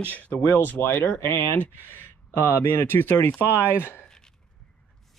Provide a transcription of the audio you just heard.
The wheel's wider, and being a 235,